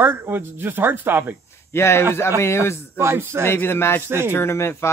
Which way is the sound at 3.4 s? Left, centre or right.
Left.